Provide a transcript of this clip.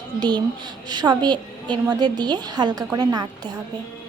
ডিম সবই এর মধ্যে দিয়ে হালকা করে নাড়তে হবে।